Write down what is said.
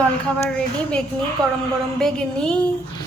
জলখাবার রেডি, বেগনি, গরম গরম বেগনি।